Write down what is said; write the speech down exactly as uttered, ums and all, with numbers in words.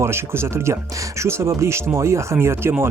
Borishi kuzatilgan. Shu sababli ijtimoiy ahamiyatga molik.